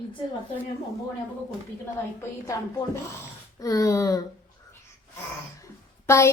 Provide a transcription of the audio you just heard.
10 മണിയാകുമ്പോൾ 9 മണിയാകുമ്പോൾ കുളിപ്പിക്കണതാ. ഇപ്പൊ ഈ തണുപ്പുണ്ട്.